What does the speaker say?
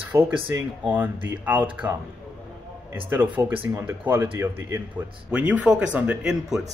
Focusing on the outcome instead of focusing on the quality of the inputs. When you focus on the inputs